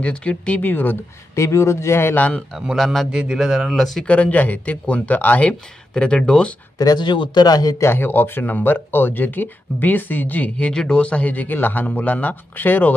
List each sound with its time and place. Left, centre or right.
0.0 s speech: left
0.6 s speech: left
1.3 s a man's voice: left
2.1 s speech: left
2.7 s a man's voice: centre
3.1 s speech: centre
3.7 s speech: centre
4.0 s speech: left
5.5 s speech: centre
7.8 s speech: left
10.7 s speech: centre; by 12.9 s left